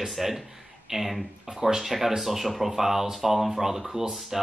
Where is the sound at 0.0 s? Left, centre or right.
Centre.